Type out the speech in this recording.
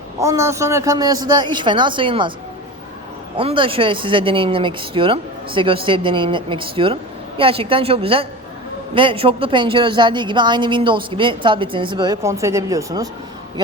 Ondan sonra kamerası da hiç fena sayılmaz. Onu da şöyle size deneyimlemek istiyorum. Size gösterip deneyimletmek istiyorum. Gerçekten çok güzel. Ve çoklu pencere özelliği gibi aynı Windows gibi tabletinizi böyle kontrol edebiliyorsunuz.